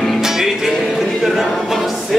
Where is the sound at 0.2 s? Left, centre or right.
Centre.